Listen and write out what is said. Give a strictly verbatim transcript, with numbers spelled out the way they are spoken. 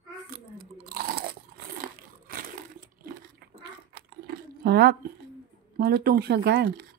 Sarap. Malutong siya, guys.